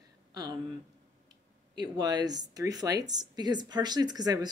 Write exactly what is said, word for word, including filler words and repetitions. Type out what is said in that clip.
Um, it was three flights because partially it's because I was